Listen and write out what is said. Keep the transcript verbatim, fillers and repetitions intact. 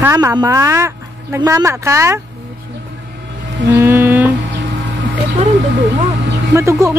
Ha, mama? Nagmama ka? Hmm. Eh, parang dugo mo. Madugo.